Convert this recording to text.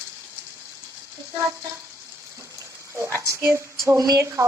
দেখতে পাচ্ছ? তো আজকে জমিয়ে খাওয়া।